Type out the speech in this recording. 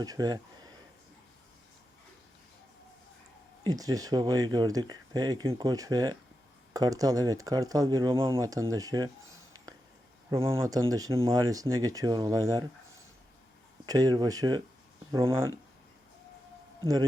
Ve İdris Baba'yı gördük ve Ekin Koç ve Kartal. Evet, Kartal bir Roman vatandaşı. Roman vatandaşının mahallesinde geçiyor olaylar. Çayırbaşı Romanların.